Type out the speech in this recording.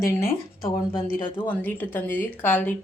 ಎಣ್ಣೆ ತೊಗೊಂಡು ಬಂದಿರೋದು. 1 ಲೀಟ್ರ್ ತಂದಿದ್ವಿ, ಕಾಲು ಲೀಟ್ರ್.